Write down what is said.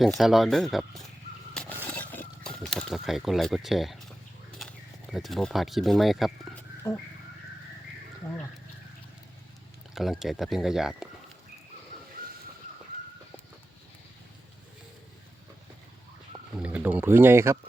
เพ็งสายเลาะเด้อครับ กด Subscribe กดไลค์กดแชร์ เพื่อจะบ่พลาดคลิปใหม่ๆ ครับ กำลังใจตาเพ็งกะหยาด มื้อนี้ก็ดงผือใหญ่ครับ